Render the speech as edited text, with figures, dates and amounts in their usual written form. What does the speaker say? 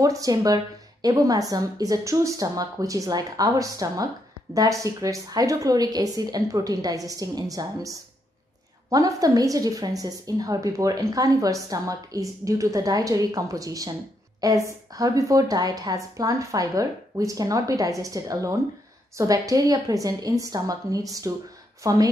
Fourth chamber, abomasum, is a true stomach which is like our stomach that secretes hydrochloric acid and protein digesting enzymes. One of the major differences in herbivore and carnivore stomach is due to the dietary composition. As herbivore diet has plant fiber which cannot be digested alone, so bacteria present in stomach needs to ferment.